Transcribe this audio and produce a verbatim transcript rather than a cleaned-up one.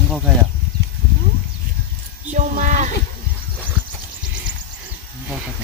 Có cái à? Siêu mà.